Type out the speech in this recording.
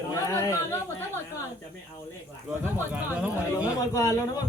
รวมหมดก่อนรวมหมดทั้งหมดก่อน จะไม่เอาเลขหลัก รวมทั้งหมดก่อนรวมทั้งหมด ลงทั้งหมดก่อนลงทั้งหมด